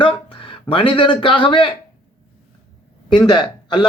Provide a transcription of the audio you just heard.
மனிதனுக்காகவே இந்த அல்லாஹ்.